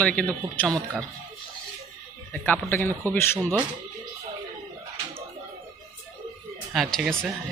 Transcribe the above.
কিন্তু খুব চমৎকার, কাপড়টা কিন্তু খুবই সুন্দর। হ্যাঁ ঠিক আছে।